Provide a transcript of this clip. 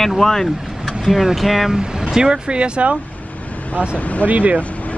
And one here in the cam. Do you work for ESL? Awesome. What do you do?